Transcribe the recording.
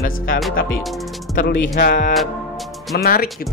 Sekali, tapi terlihat menarik gitu.